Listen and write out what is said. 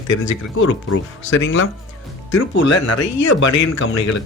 தெரிஞ்சுக்கிறதுக்கு ஒரு ப்ரூஃப். சரிங்களா? திருப்பூரில் நிறைய பனியன் கம்பெனிகளுக்கு.